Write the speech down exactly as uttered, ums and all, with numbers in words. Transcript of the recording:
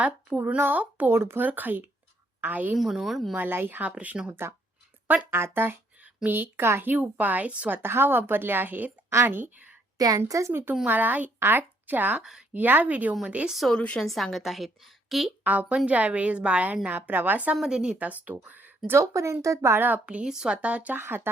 पूर्ण पोटभर खाईल? आई म्हणून मलाही हा प्रश्न होता, पण आता मी काही उपाय स्वतः वापरले आहेत आणि त्यांचंच मी तुम्हाला आजच्या या व्हिडिओमध्ये सोल्युशन सांगत आहेत की आपण ज्यावेळेस बाळांना प्रवासामध्ये नेत असतो, जोपर्यंत बाळं आपली स्वतःच्या हाता.